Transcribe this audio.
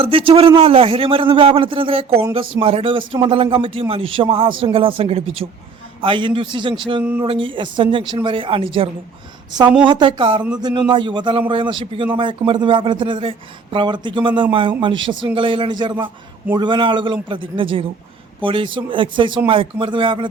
വർദ്ധിച്ചു വരുന്ന ലഹരിമരുന്ന് വ്യാപനത്തിനെതിരെ കോൺഗ്രസ് മരട് വെസ്റ്റ് മണ്ഡലം കമ്മിറ്റി മനുഷ്യ മഹാശൃംഖല സംഘടിപ്പിച്ചു. INTUC ജംഗ്ഷനിൽ നിന്ന് തുടങ്ങി SN junction വരെ അണിചേർന്നു. സമൂഹത്തെ കാർന്നു തിന്നുന്ന, യുവതലമുറയെ നശിപ്പിക്കുന്ന മയക്കുമരുന്ന് വ്യാപനത്തിനെതിരെ പ്രവർത്തിക്കുമെന്ന് മനുഷ്യ ശൃംഖലയിൽ അണിചേർന്ന മുഴുവൻ ആളുകളും പ്രതിജ്ഞ ചെയ്തു. പോലീസും എക്സൈസും മയക്കുമരുന്ന് വ്യാപനത്തിന്.